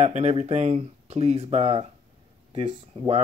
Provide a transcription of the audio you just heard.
And everything, please buy this.